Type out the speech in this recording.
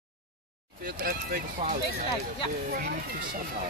Vind het echt een beetje fout. Ja.